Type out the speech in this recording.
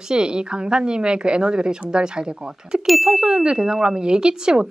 이 강사님의 그 에너지가 되게 전달이 잘 될 것 같아요. 특히 청소년들 대상으로 하면 예기치.